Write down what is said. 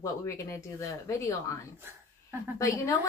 What we were going to do the video on. But you know what?